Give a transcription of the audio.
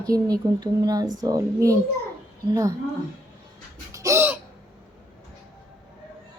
ইন্নী কুনতু মিনাজ জালিমিন। আল্লাহ।